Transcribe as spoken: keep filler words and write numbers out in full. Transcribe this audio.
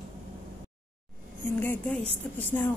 Yan guys, tapos na ako.